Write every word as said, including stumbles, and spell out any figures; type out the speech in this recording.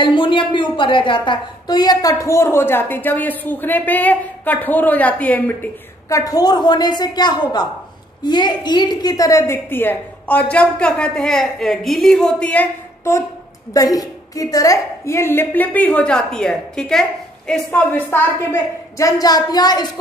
Aluminium भी ऊपर रह जाता है, तो ये कठोर हो जाती है। जब ये सूखने पे ये कठोर हो जाती है मिट्टी, कठोर होने से क्या होगा, ये ईंट की तरह दिखती है, और जब क्या कहते हैं गीली होती है तो दही की तरह ये लिपलिपी हो जाती है। ठीक है, इसका विस्तार के में जनजातियां इसको।